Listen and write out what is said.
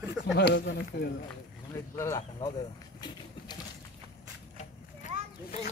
भरोसा नसतो त्याचा. म्हणून एक जरा झाकण लाव त्याला.